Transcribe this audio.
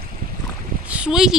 Sweetie.